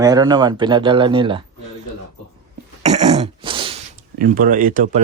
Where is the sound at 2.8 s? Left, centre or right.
Centre.